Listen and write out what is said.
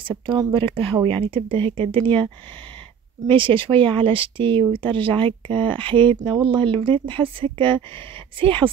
سبتمبر كهو، يعني تبدا هيك الدنيا ماشية شوية على شتي وترجع هيك حياتنا. والله البنات نحس هيك صحيح.